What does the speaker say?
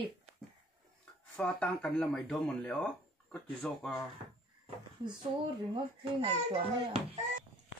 Fa tang kan la mai dawn mawn le aw ka ti zawk a. Zu ringawt hi ngaihtuah mai a.